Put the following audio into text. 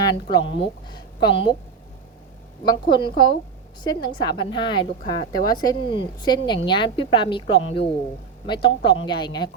านกล่องมุก กล่องมุก บางคนเขาเส้นหนึ่ง3,500ลูกค้าแต่ว่าเส้นอย่างเงี้ยพี่ปลามีกล่องอยู่ ไม่ต้องกล่องใหญ่ไง